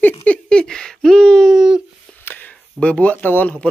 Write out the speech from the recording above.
ᱵᱟᱹᱵᱩᱣᱟᱜ ᱛᱟᱵᱚᱱ ᱦᱚᱯᱚᱱ।